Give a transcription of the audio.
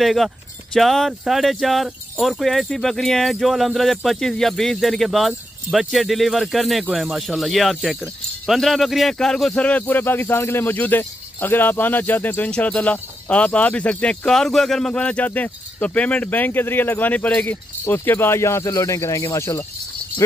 रहेगा। 4, 4.5 और कोई ऐसी बकरियां हैं जो अल्हम्दुलिल्लाह 25 या 20 दिन के बाद बच्चे डिलीवर करने को हैं माशाल्लाह। ये आप चेक करें, 15 बकरियां, कार्गो सर्विस पूरे पाकिस्तान के लिए मौजूद है। अगर आप आना चाहते हैं तो इंशाअल्लाह ताला आप आ भी सकते हैं। कार्गो अगर मंगवाना चाहते हैं तो पेमेंट बैंक के ज़रिए लगवानी पड़ेगी, उसके बाद यहाँ से लोडिंग कराएंगे माशाल्लाह।